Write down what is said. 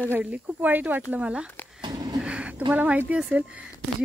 घडली. खूप वाईट वाटलं मला. तुम्हाला माहिती असेल जी.